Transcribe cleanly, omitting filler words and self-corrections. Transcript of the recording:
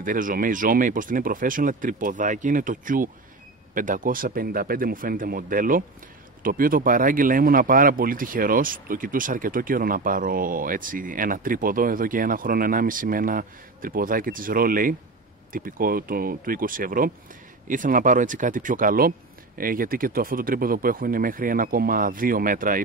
Εταιρεία Zomei, Zomei, πώς την είναι, Professional τριποδάκι, είναι το Q555 μου φαίνεται μοντέλο, το οποίο το παράγγειλα, ήμουνα πάρα πολύ τυχερός, το κοιτούσα αρκετό καιρό να πάρω έτσι ένα τρίποδο, εδώ και ένα χρόνο, ενάμιση με ένα τριποδάκι της Rollei, τυπικό του 20 ευρώ. Ήθελα να πάρω έτσι κάτι πιο καλό, γιατί και αυτό το τρίποδο που έχω είναι μέχρι 1,2 μέτρα.